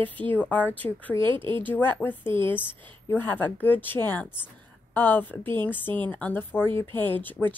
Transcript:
If you are to create a duet with these, you have a good chance of being seen on the For You page, which